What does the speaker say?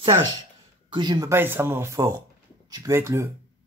Sache que je ne peux pas être simplement fort. Tu peux être le.